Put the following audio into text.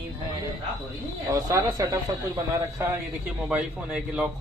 है और सारा सेटअप सब कुछ बना रखा है। ये देखिए मोबाइल फ़ोन है कि लॉक।